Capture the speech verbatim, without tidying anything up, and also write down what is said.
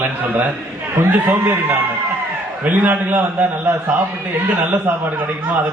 சொல்றேன். கொஞ்சம் சோம்பேறி நான். வெளிநாட்டுக்கெல்லாம் வந்தா நல்லா சாப்பிட்டு எங்க நல்ல சாப்பாடு கிடைக்குமோ அதை.